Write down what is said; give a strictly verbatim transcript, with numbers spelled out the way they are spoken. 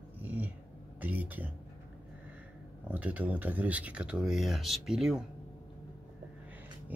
И третья. Вот это вот огрызки, которые я спилил.